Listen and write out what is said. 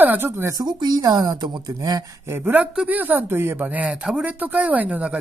のはちょっとね、すごくいいなぁなんて思ってね、ブラックビューさんといえばね、タブレット界隈の中